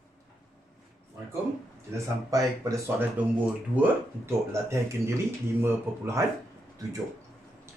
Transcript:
Assalamualaikum. Kita sampai kepada soalan nombor 2 untuk latihan kendiri 5.7.